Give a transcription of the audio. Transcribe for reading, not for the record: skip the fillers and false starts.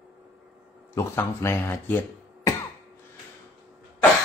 លោកសង្ឃស្នេហាជាតិ។